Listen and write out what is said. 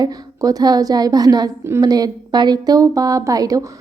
কোথাও যাই বা না, মানে বাড়িতেও বা বাইরেও।